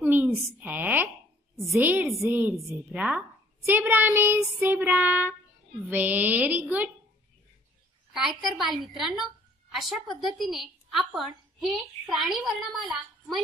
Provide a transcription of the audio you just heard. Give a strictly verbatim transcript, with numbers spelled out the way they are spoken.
Means yak. Z Z zebra. Zebra means zebra. Very good. काय तर बालमित्रांनो, अशा पद्धतीने आपण हे प्राणी वर्णमाला.